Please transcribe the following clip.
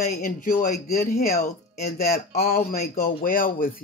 May enjoy good health and that all may go well with